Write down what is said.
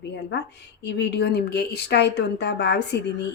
ಅಲ್ವಾ? ಈ ವಿಡಿಯೋ ನಿಮಗೆ ಇಷ್ಟ ಆಯಿತು ಅಂತ ಭಾವಿಸಿದ್ದೀನಿ.